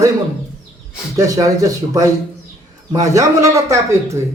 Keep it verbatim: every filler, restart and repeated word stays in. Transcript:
म्हणून त्या शाळेच्या शिपाई, माझ्या मुलाला ताप येतोय.